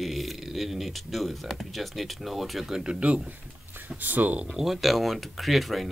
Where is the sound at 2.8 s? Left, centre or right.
Centre.